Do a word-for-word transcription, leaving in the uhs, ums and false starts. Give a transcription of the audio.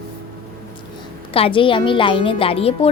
কাজেই আমি লাইনে দাঁড়িয়ে পড়।